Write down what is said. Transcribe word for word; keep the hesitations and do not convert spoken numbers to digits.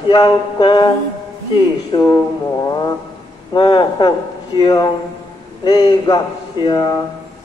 小公，智苏摩，五福将，礼乐社。